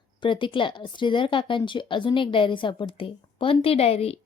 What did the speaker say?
प्रतीकला श्रीधर काकांची अजून एक डायरी सापडते, पण ती डायरी.